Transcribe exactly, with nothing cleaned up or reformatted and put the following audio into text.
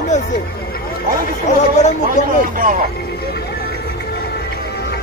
Abagore mukomeze.